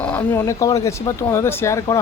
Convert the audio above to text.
আমি অনেক কবার গেছি বা তোমাদের সাথে শেয়ার করা।